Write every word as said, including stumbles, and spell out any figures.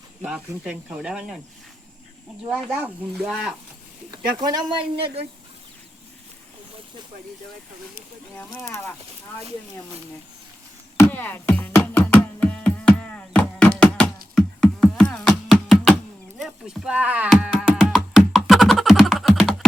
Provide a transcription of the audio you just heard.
બાફીને તને ખવડાવવાનો ને. જોવા જા ગુંડા. ટકો ના મારીને દોસ્ત. પડી જવાય, ખબર નહીં પડે. મહેમાન આવા આવા દે મહેમાનને. એ પુષ્પા.